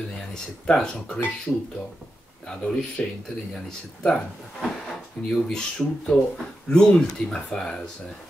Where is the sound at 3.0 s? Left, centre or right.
Centre.